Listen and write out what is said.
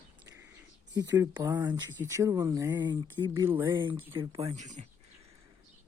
І тюльпанчики, червоненькі, і біленькі тюльпанчики.